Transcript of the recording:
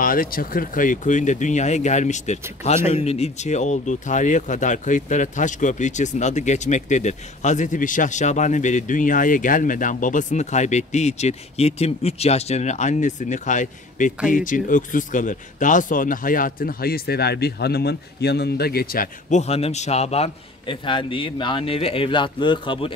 Çakırkayı köyünde dünyaya gelmiştir. Hanönü'nün ilçeye olduğu tarihe kadar kayıtlara Taşköprü ilçesinin adı geçmektedir. Hazreti Şah Şaban Veli dünyaya gelmeden babasını kaybettiği için yetim, 3 yaşlarında annesini kaybettiği için öksüz kalır. Daha sonra hayatını hayırsever bir hanımın yanında geçer. Bu hanım Şaban Efendi'yi manevi evlatlığı kabul